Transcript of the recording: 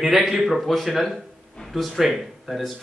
Directly proportional to strain, that is.